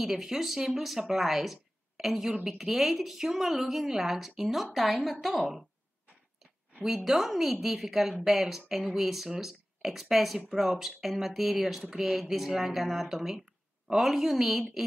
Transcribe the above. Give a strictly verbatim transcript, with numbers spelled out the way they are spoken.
A few simple supplies and you'll be creating human-looking lungs in no time at all. We don't need difficult bells and whistles, expensive props and materials to create this lung anatomy. All you need is